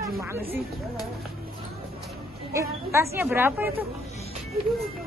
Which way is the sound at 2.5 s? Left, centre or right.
Centre.